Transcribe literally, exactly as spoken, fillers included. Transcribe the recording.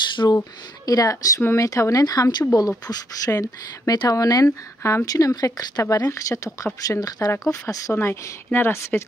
Ру ира шумо метавонед ҳамчун болопӯш пӯшен, метавонед ҳамчун амхе кирта барин, хича тоқа пӯшен, духтарако, фасонай. Ина расцветка.